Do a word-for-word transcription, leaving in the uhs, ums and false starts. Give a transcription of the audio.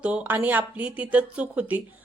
आणि आपली तिथंच चूक होती.